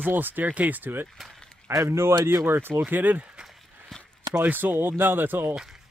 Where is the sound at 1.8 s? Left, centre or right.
Right.